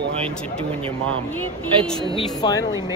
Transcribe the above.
Line to doing your mom. We finally made.